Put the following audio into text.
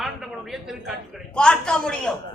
ஆண்டவனுடைய திருக்காட்சி கிடைக்கும். பார்க்க முடியும்.